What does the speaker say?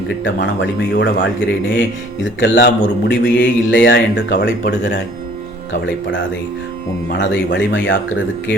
கிட்ட மன வலிமையோடு வாழ்கிறேனே, இதுக்கெல்லாம் ஒரு முடிவையே இல்லையா என்று கவலைப்படுகிறாய். கவலைப்படாதே. உன் மனதை வலிமையாக்குறதுக்கே.